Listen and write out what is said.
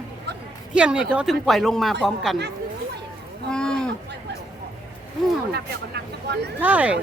เที่ยงนี่เขาถึงปล่อยลงมาพร้อมกัน ใช่